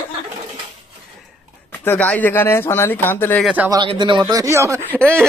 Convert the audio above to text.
তো গাইজ এখানে সোনালি কানতে লেগে গেছে আবার আগের দিনের মতো। এই।